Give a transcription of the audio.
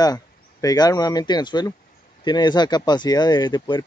Pegar nuevamente en el suelo. Tiene esa capacidad de poder.